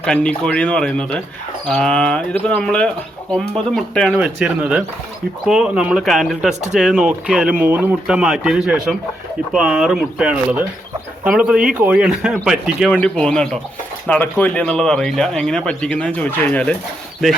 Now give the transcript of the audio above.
കന്നിക്കോഴി എന്ന് പറയുന്നത്. ഇതിപ്പോൾ നമ്മൾ 9 മുട്ടയാണ് വെച്ചിരുന്നത്. ഇപ്പോൾ നമ്മൾ കാൻഡിൽ ടെസ്റ്റ് ചെയ്ത് നോക്കി അതിൽ 3 മുട്ട മാറ്റിയതിന് ശേഷം ഇപ്പോൾ 6 മുട്ടയാണുള്ളത്. നമ്മളിപ്പോൾ ഈ കോഴിയാണ് പറ്റിക്കാൻ വേണ്ടി പോകുന്നത് കേട്ടോ. നടക്കുമോ ഇല്ലേ എന്നുള്ളത് അറിയില്ല. എങ്ങനെയാണ് പറ്റിക്കുന്നതെന്ന് ചോദിച്ചു കഴിഞ്ഞാൽ ദേ.